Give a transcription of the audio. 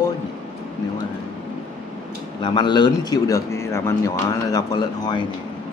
Nếu mà làm ăn lớn chịu được thì làm ăn nhỏ gặp con lợn hoi này.